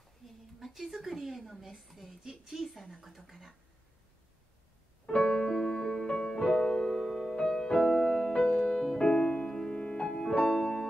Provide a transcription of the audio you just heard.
まちづくりへのメッセージ、小さなことから。